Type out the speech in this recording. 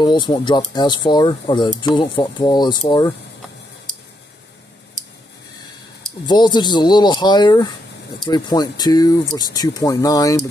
Millivolts won't drop as far, or the joules won't fall as far. Voltage is a little higher at 3.2 versus 2.9, but